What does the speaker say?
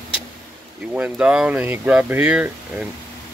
He went down and he grabbed here and.